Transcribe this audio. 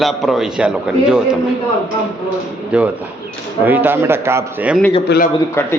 લાપરવાહી છે આ લોકોની. જુઓ તમે, જુઓ તો હવે ટામેટા કાપશે એમ નહીં કે પેલા બધું કટિંગ.